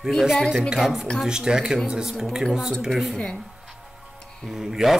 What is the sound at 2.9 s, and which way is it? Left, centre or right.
Speech, centre.